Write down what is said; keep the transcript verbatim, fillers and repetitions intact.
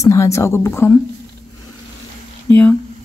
Ein Haar ins Auge bekommen. Ja.